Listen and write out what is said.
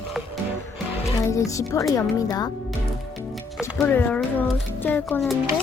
자, 이제 지퍼를 엽니다. 지퍼를 열어서 숙제를 꺼내는데.